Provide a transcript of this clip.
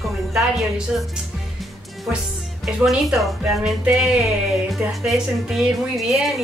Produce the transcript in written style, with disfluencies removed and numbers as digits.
Comentarios y eso, pues es bonito, realmente te hace sentir muy bien.